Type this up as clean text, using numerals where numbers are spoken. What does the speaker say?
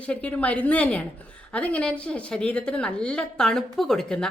ശരിക്കും ഒരു മരുന്ന് തന്നെയാണ്. അതെങ്ങനെയാണെന്ന് വെച്ചാൽ ശരീരത്തിന് നല്ല തണുപ്പ് കൊടുക്കുന്ന.